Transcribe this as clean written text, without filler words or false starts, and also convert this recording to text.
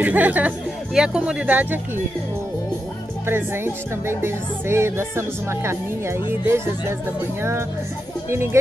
Mesmo. E a comunidade aqui, o presente também desde cedo, assamos uma carninha aí desde as 10 da manhã e ninguém.